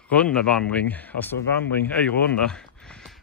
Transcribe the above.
Rönnevandring, alltså vandring i Rönne.